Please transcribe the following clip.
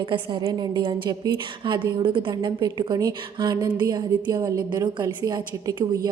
సరేనండి అని చెప్పి ఆ దేవుడికి దండం పెట్టుకొని ఆనంది ఆదిత్య వాళ్ళిద్దరూ కలిసి ఆ చెట్టుకి.